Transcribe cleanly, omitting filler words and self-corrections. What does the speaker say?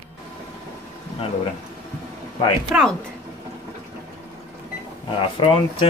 Allora, vai. Front. Allora, front.